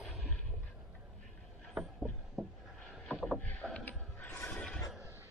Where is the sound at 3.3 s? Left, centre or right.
Centre.